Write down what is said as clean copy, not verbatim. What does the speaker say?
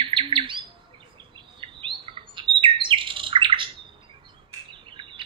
(no speech)